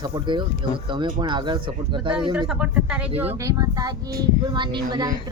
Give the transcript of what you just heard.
Support કર્યો એવો તમે પણ આગળ સપોર્ટ કરતા રહેજો. બધા મિત્રો સપોર્ટ કરતા રહેજો. જય માતાજી, ગુડ મોર્નિંગ બધા મિત્રો.